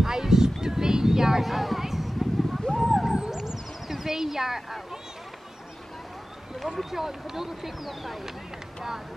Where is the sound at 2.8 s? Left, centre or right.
Centre.